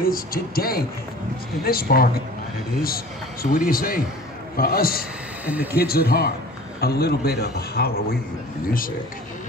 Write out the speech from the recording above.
Is today in this parking lot it is. So what do you say? For us and the kids at heart, a little bit of Halloween music.